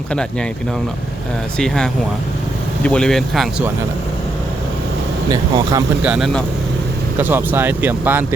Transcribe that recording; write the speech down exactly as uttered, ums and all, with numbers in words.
ขนาดใหญ่พี่น้องเนาะเอ่อสี่ห้าหัว อยู่บริเวณข้างสวนนั่นแหละ เนี่ยหอคำเพิ่นกะนั่นเนาะ กระสอบทรายเตรียมป้าน